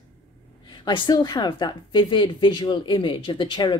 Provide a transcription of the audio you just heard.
I still have that vivid visual image of the cherub.